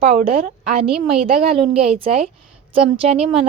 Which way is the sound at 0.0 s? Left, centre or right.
Right.